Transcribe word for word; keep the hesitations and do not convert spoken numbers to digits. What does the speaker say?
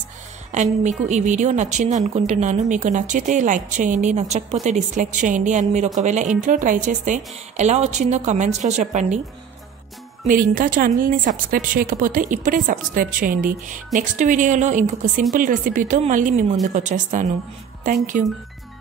And మీకు ఈ video నచ్చింది అనుకుంటున్నాను. మీకు నచ్చితే లైక్ చేయండి, నచ్చకపోతే డిస్లైక్ చేయండి. అండ్ మీరు ఒకవేళ ఇంట్లో ట్రై చేస్తే ఎలా వచ్చిందో కమెంట్స్లో చెప్పండి. మీరు ఇంకా ఛానల్ని సబ్స్క్రైబ్ చేయకపోతే ఇప్పుడే సబ్స్క్రైబ్ చేయండి. నెక్స్ట్ వీడియోలో ఇంకొక సింపుల్ రెసిపీతో మళ్ళీ మీ ముందుకు వచ్చేస్తాను. Thank you.